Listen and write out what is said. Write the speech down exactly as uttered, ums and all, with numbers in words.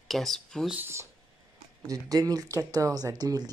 quinze pouces de deux mille quatorze à deux mille dix.